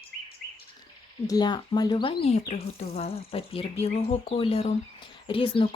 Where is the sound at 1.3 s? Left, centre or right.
Centre.